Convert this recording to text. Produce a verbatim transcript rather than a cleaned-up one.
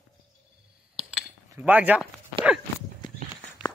भाग जा।